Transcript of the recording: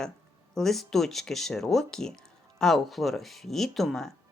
Листочки широкі, а у хлорофітума